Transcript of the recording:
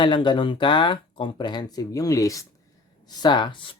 Lang ganun ka comprehensive yung list sa.